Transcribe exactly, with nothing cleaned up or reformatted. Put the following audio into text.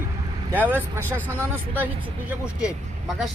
त्यावेळेस प्रशासनानं सुद्धा ही चुकीच्या गोष्टी आहेत. मगाशी.